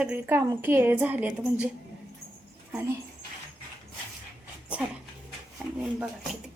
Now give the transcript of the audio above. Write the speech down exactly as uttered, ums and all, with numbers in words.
सगळी कामं के झाली आहेत म्हणजे. आणि चला, आणि ऊन बघा किती.